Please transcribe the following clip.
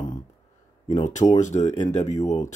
You know, towards the NWO.